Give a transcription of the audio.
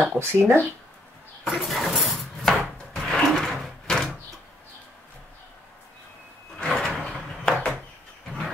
La cocina.